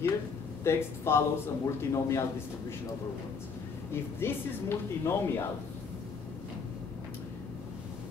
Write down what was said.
Here, text follows a multinomial distribution over words. If this is multinomial,